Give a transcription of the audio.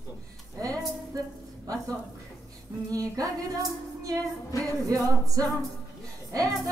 Этот поток никогда не прервется.